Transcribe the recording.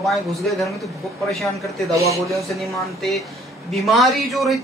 घुस गए घर में तो बहुत परेशान करते, दवा गोलियों से नहीं मानते, बीमारी जो रहती।